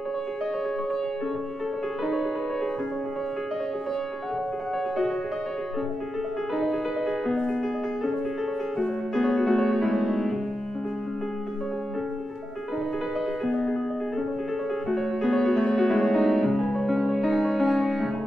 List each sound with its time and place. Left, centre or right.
6.5 s music: centre
8.7 s music: centre
13.5 s music: centre
14.9 s music: centre
17.6 s music: centre